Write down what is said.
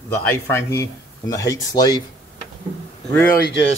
The A-frame here and the heat sleeve. Really just